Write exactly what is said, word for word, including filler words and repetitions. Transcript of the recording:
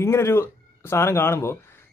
ഇങ്ങനൊരു സാധനം കാണുമ്പോൾ.